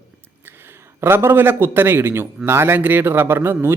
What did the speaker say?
Rubber വില കുത്തനെ ഇടിഞ്ഞു. നാലാം ഗ്രേഡ് റബ്ബറിന്.